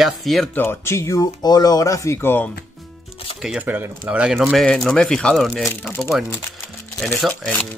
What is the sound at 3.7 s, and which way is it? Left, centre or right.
Speech, right.